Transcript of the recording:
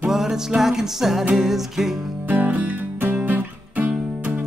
What it's like inside his cage.